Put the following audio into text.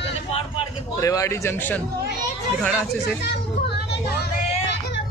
Rewari junction दिखाना अच्छे से।